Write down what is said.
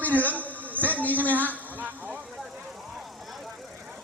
ไม่ถึงเส้นนี้ใช่ไหมฮะ